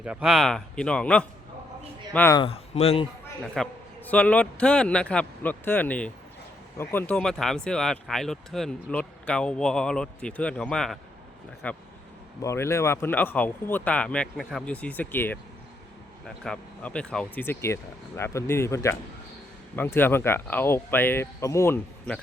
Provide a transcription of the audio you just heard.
กับผ้าพี่น้องเนาะ มาเมืองนะครับ ส่วนรถเทิร์นนะครับรถเทิร์นนี่ บางคนโทรมาถามเซลอาจขายรถเทิร์นรถเก่าวอรถที่เทิร์นเขามานะครับ บอกเลยเลยว่าเพิ่นเอาเขาคูโบต้าแม็กนะครับอยู่ศรีสะเกษ นะครับเอาไปเขาศรีสะเกษอะแล้วเพิ่นที่นี่เพิ่นก็ บางเทื่อเพิ่นก็เอาไปประมูลนะ